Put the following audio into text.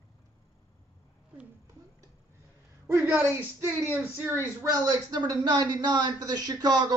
We've got a Stadium Series Relics, number to 99 for the Chicago